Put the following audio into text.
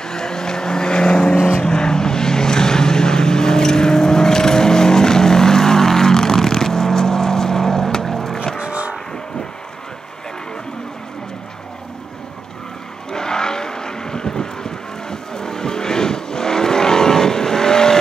Lekker hoor.